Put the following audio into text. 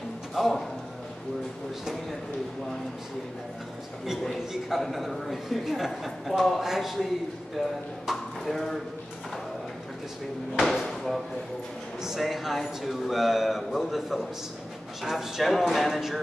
Oh. We're staying at the YMCA there the next couple of days. You got another room. Well, actually, they're participating in the club, the whole. Say hi to Wilda Phillips. She's the general manager.